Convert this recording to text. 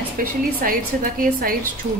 Specially side से, ताकि ये साइड्स छूट।